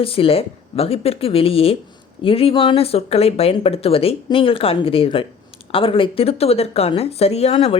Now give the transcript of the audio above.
சிலர் வகுப்பிற்கு வெளியே இழிவான சொற்களை பயன்படுத்துவதை நீங்கள் காண்கிறீர்கள். அவர்களை திருத்துவதற்கான சரியான.